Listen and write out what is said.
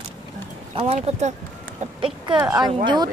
I want to put the picture on YouTube.